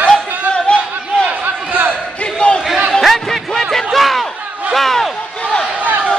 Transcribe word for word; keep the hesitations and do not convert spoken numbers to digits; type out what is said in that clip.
Uppercut, up, yes. Keep going, keep going. Head kick, Quentin, go! Go!